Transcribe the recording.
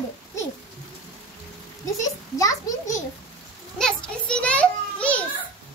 Leaf. This is jasmine leaf. Next, medicinal leaves.